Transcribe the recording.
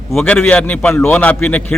વગર વ્યાજની પણ લોન આપીને.